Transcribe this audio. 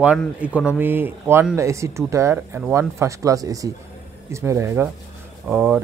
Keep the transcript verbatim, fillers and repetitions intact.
One economy, one A C two tier and one first class A C इसमें रहेगा। और।